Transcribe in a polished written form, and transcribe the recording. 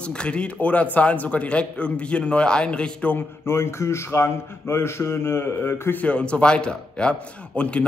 einen Kredit oder zahlen sogar direkt irgendwie hier eine neue Einrichtung, neuen Kühlschrank, neue schöne Küche und so weiter. Ja? Und genau.